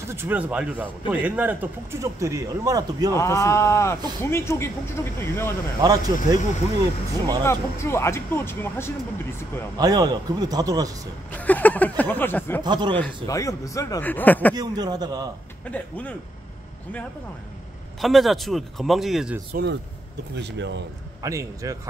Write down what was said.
하도 주변에서 만류를 하고 또 옛날에 또 폭주족들이 얼마나 또 위험하게 탔습니까? 아, 또 구미 쪽이 폭주족이 또 유명하잖아요. 많았죠. 대구 구미 폭주족 많았죠. 구미가 폭주 아직도 지금 하시는 분들 있을 거예요, 아마. 아니요. 그분들 다 돌아가셨어요. 돌아가셨어요? 다 돌아가셨어요. 나이가 몇 살이라는 거야? 고개 운전하다가. 근데 오늘 구매할 거잖아요. 판매자 치고 이렇게 건방지게 이제 손을 놓고 계시면. 아니, 제가.